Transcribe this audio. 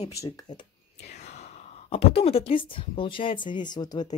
и пшикает. А потом этот лист получается весь вот в этой.